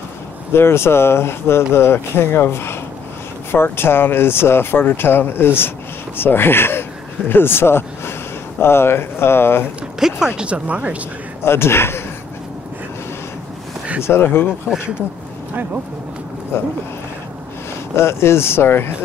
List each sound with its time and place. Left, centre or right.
0.5 s speech: left
9.9 s speech: centre
11.4 s speech: left
14.0 s speech: left
16.5 s speech: left
17.9 s speech: left